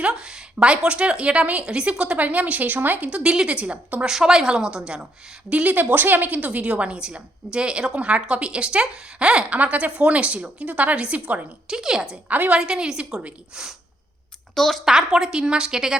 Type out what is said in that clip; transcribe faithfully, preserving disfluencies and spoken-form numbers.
By পোস্টের ইয়েটা আমি রিসিভ করতে পারিনি। আমি সেই সময় কিন্তু দিল্লিতে ছিলাম, তোমরা সবাই ভালো মতন জানো। দিল্লিতে বসেই আমি কিন্তু ভিডিও বানিয়েছিলাম যে এরকম হার্ড কপি এসছে। হ্যাঁ, আমার কাছে ফোন এসেছিলো, কিন্তু তারা রিসিভ করেনি। ঠিকই আছে, আমি বাড়িতে নিয়ে রিসিভ করবে কি? তো তারপরে তিন মাস কেটে গেছে।